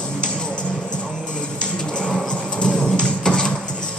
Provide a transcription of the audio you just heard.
New York. I'm one of the few.